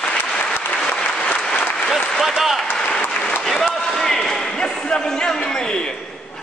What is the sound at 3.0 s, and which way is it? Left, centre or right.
Applause, left.